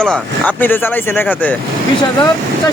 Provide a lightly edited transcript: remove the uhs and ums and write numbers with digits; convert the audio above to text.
আপনি তো চালাইছেন এক হাতে। 20,000।